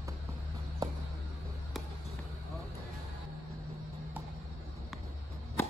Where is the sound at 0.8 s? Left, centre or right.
Centre.